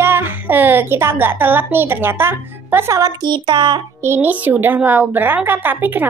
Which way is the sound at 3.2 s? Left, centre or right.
Right.